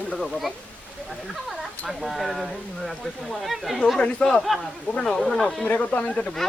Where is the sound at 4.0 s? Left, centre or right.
Left.